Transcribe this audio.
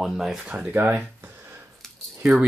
One knife kind of guy. Here we